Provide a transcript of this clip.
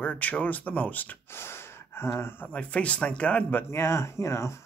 Where it shows the most. Not my face, thank God, but yeah, you know.